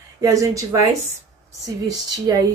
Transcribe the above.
E a gente vai se vestir aí.